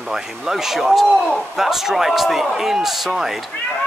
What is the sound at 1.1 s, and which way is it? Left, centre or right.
Speech, centre.